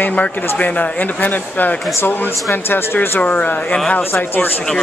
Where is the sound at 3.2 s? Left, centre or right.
Left.